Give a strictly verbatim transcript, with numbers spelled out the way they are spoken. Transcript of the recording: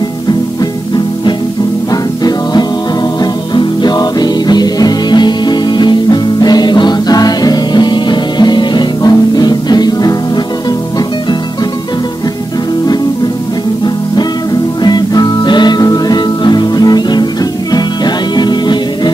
En su mansión yo viviré, me gozaré con mi Señor. Seguro estoy, Seguro estoy que allí iré.